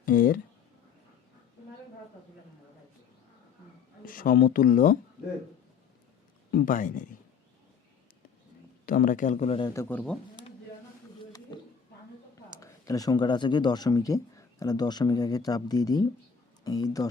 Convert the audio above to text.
এর সমতুল্য বাইনারি। তো আমরা ক্যালকুলেটারতে করব। তাহলে সংখ্যাটা আছে কি দশমিকে, তাহলে দশমিক আগে চাপ দিয়ে দিই, এই।